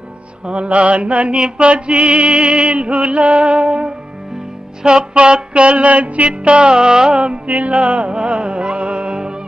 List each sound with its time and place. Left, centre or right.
0.5 s music: right
0.7 s music: right
1.3 s music: right
1.7 s music: right
2.3 s music: right
7.4 s music: right